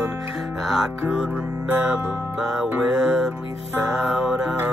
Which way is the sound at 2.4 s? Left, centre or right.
Centre.